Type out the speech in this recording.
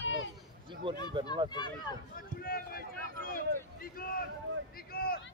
Frumos. Igor liber, nu l-ați văzut niciunul.